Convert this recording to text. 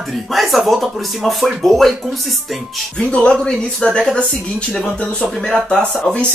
Mas a volta por cima foi boa e consistente, vindo logo no início da década seguinte, levantando sua primeira taça ao vencer